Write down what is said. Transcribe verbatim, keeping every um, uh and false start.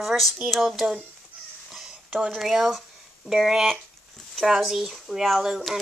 Reverse Beetle, Do- Dodrio, Durant, Drowsy, Riolu, and